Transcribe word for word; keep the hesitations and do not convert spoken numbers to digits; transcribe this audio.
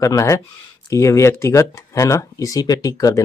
करना है कि ये व्यक्तिगत है ना, इसी पे टिक कर देना।